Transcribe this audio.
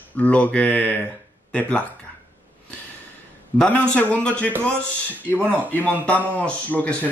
Lo que te plazca. Dame un segundo, chicos, y bueno, y montamos lo que sería.